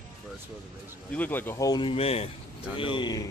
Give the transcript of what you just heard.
First motivation. You look like a whole new man. I know. Dang.